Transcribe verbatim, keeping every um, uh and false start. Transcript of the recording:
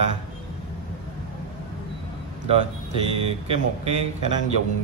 Rồi thì cái một cái khả năng dùng.